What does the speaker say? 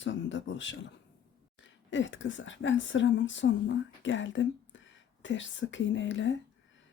Sonunda buluşalım. Evet kızlar, ben sıramın sonuna geldim. Ters sık iğne ile.